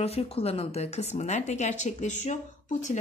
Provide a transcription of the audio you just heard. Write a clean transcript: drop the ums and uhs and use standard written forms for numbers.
Klorofil kullanıldığı kısmı nerede gerçekleşiyor? Bu